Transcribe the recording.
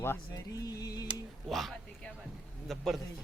वा वा, जबरदस्त.